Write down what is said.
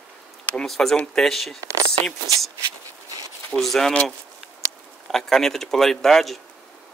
Vamos fazer um teste simples usando a caneta de polaridade.